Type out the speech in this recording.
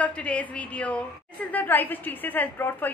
Of today's video. This is the drive which TCS has brought for